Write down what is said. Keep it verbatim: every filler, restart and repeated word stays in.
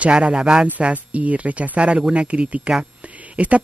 Alabanzas y rechazar alguna crítica está.